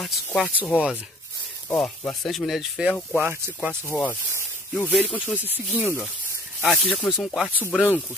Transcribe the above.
Quartzo rosa. Ó, bastante minério de ferro, quartzo e quartzo rosa. E o V ele continua se seguindo, ó. Aqui já começou um quartzo branco.